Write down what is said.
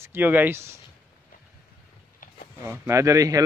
Rescue, guys. Oh, na diri.